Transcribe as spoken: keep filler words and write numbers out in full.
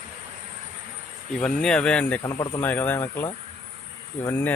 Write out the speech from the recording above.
ఇవన్నీ అవే అండి, కనపడుతున్నాయి కదా వెనకల, ఇవన్నీ.